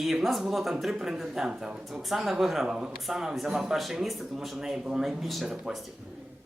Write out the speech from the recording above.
І в нас було там три претендента. От Оксана виграла, Оксана взяла перше місце, тому що в неї було найбільше репостів.